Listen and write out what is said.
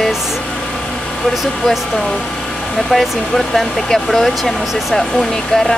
Por supuesto, me parece importante que aprovechemos esa única herramienta.